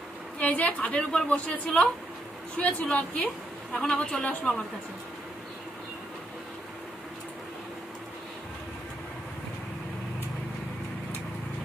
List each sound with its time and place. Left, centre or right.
0.4 s a woman's voice: left
3.7 s a woman's voice: centre